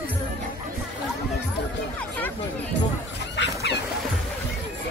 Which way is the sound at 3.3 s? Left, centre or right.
Left.